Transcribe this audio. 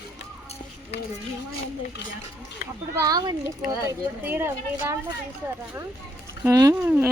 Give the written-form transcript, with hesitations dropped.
అప్పుడు బాగుంది ఫోటో, ఇప్పుడు తీరా మీ దాంట్లో తీసారా?